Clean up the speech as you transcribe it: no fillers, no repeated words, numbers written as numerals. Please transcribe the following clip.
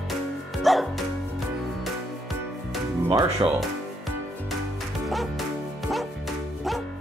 Marshall.